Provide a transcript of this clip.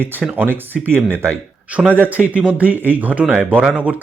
নিচ্ছেন অনেক সিপিএম নেতাই। শোনা যাচ্ছে ইতিমধ্যেই এই ঘটনায় বরানগর।